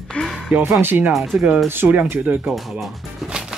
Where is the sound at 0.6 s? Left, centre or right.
Right.